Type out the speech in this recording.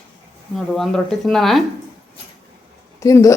ನೋಡ್ರಿ, ಒಂದು ರೊಟ್ಟಿ ತಿಂದಾನ. ತಿಂದು.